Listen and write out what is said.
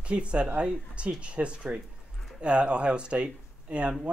Keith said, I teach history at Ohio State, and one